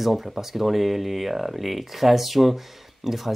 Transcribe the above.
Exemple, parce que dans les créations des phrases.